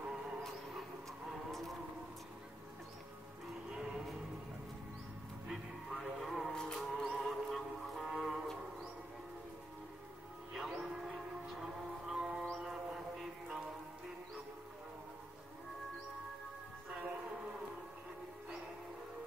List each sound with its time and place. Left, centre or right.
1.5 s a sound: centre
3.7 s music: centre
5.5 s music: centre
10.5 s civil defense siren: centre
12.5 s music: centre
16.9 s music: centre